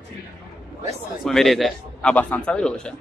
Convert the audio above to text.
Come vedete, abbastanza veloce.